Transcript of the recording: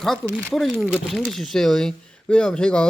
가끔 이 벌어지는 것도 생길 수 있어요. 왜냐하면 저희가.